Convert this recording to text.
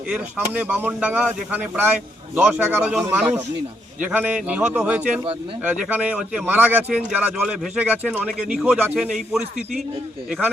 এর সামনে বামনডাঙ্গা, যেখানে প্রায় 10-11 জন মানুষ যেখানে নিহত হয়েছেন, যেখানে হচ্ছে মারা গেছেন, যারা জলে ভেসে গেছেন, অনেকে নিখোঁজ আছেন। এই পরিস্থিতি এখানে।